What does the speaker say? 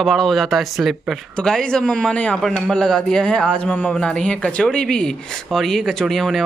कबाड़ा हो जाता है स्लिप पर। तो गाइस अब मम्मा ने यहाँ पर नंबर लगा दिया है। आज मम्मा बना रही हैं कचौड़ी भी, और ये कचौड़ियाँ होने।